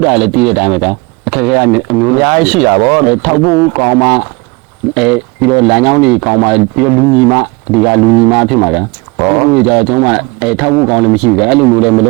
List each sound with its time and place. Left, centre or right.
0.0 s speech: centre